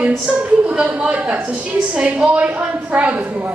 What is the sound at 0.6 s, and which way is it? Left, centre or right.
A woman's voice, right.